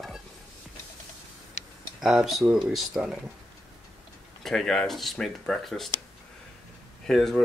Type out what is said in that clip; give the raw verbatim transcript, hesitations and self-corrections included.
Absolutely stunning. Okay guys, just made the breakfast. Here's what